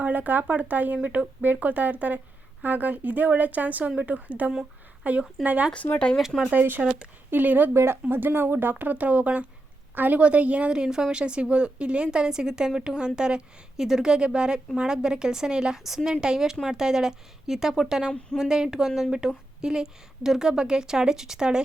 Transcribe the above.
ಅವಳ ಕಾಪಾಡು ತಾಯಿ ಅಂದ್ಬಿಟ್ಟು ಬೇಡ್ಕೊಳ್ತಾ ಇರ್ತಾರೆ. ಆಗ ಇದೇ ಒಳ್ಳೆ ಚಾನ್ಸು ಅಂದ್ಬಿಟ್ಟು ದಮ್ಮು, ಅಯ್ಯೋ ನಾವು ಯಾಕೆ ಸುಮ್ಮನೆ ಟೈಮ್ ವೇಸ್ಟ್ ಮಾಡ್ತಾಯಿದ್ದೀವಿ ಶರತ್, ಇಲ್ಲಿ ಇರೋದು ಬೇಡ, ಮೊದಲು ನಾವು ಡಾಕ್ಟರ್ ಹತ್ರ ಹೋಗೋಣ, ಅಲ್ಲಿಗೆ ಹೋದರೆ ಏನಾದರೂ ಇನ್ಫಾರ್ಮೇಷನ್ ಸಿಗ್ಬೋದು, ಇಲ್ಲೇನು ತಾನೇ ಸಿಗುತ್ತೆ ಅಂದ್ಬಿಟ್ಟು ಅಂತಾರೆ. ಈ ದುರ್ಗಾಗೆ ಬೇರೆ ಮಾಡೋಕ್ಕೆ ಬೇರೆ ಕೆಲಸನೇ ಇಲ್ಲ, ಸುಮ್ಮನೆ ಟೈಮ್ ವೇಸ್ಟ್ ಮಾಡ್ತಾ ಇದ್ದಾಳೆ ಈತ ಪುಟ್ಟನ ಮುಂದೆ ಇಟ್ಕೊಂಡು ಅಂದ್ಬಿಟ್ಟು ಇಲ್ಲಿ ದುರ್ಗಾ ಬಗ್ಗೆ ಚಾಡಿ ಚುಚ್ತಾಳೆ.